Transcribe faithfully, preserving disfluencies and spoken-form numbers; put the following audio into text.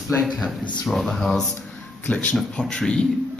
Display cabinets rather house a collection of pottery.